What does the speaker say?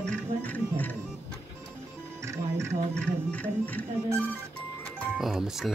27. Y 4777. Oh, Mr.